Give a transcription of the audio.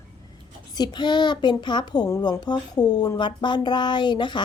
15 เป็นพระผงหลวงพ่อคูณวัดบ้านไร่นะคะ